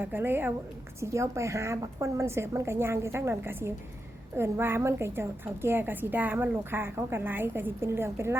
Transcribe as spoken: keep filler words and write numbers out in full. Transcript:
ก็เลยเอาสิเดียวไปหาบักคนมันเสิร์ฟมันก็ย่างอยู่ทางนั้นก็สิ เอิ้นว่ามันก็เจ้าเฒ่าแก่ก็สิด่ามันลูกค้าเขาก็หลายก็สิเป็นเรื่องเป็น